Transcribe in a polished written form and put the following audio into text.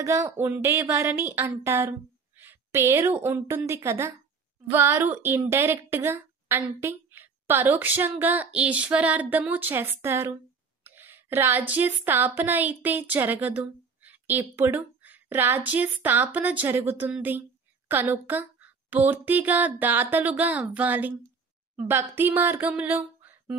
ఉండేవారని అంటారు. పేరు ఉంటుంది కదా. వారు ఇండైరెక్ట్గా అంటే పరోక్షంగా ఈశ్వరార్థము చేస్తారు. రాజ్య స్థాపన అయితే జరగదు. ఇప్పుడు రాజ్య స్థాపన జరుగుతుంది కనుక పూర్తిగా దాతలుగా అవ్వాలి. భక్తి మార్గంలో.